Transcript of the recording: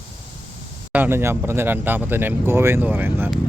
ഇതാണ് ഞാൻ പറഞ്ഞ രണ്ടാമത്തെ നെംഗോവ എന്ന് പറയുന്ന.